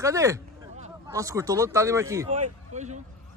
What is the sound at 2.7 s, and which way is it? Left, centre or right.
Speech, right.